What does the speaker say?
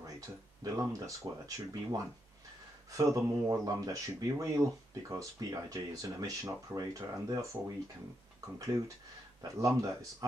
Operator, the lambda squared should be 1. Furthermore, lambda should be real because Pij is an Hermitian operator, and therefore we can conclude that lambda is